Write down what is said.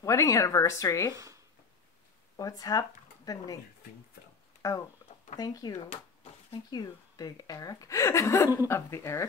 Wedding anniversary. What's happening? Your thing fell. Oh, thank you. Thank you, Big Eric of the Eric.